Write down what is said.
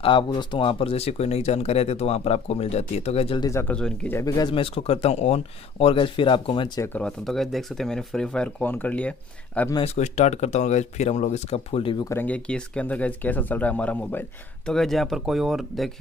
आपको दोस्तों वहाँ पर जैसे कोई नई जानकारी आती है तो वहाँ पर आपको मिल जाती है। तो गाइस जल्दी जाकर ज्वाइन कीजिए। अभी गाइस मैं इसको करता हूँ ऑन और गाइस फिर आपको मैं चेक करवाता हूँ। तो गाइस देख सकते हैं मैंने फ्री फायर को ऑन कर लिया है। अब मैं इसको स्टार्ट करता हूँ गाइस, फिर हम लोग इसका फुल रिव्यू करेंगे कि इसके अंदर गाइस कैसा चल रहा है हमारा मोबाइल। तो गाइस यहाँ पर कोई और देख।